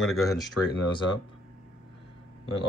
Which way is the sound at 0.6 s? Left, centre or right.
Left.